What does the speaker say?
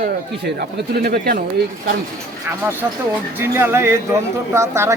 কিসের আপনাকে তুলে নেবে কেন, এই কারণ কি? আমার সাথে অরিজিনাল এই দ্বন্দ্বটা তারা।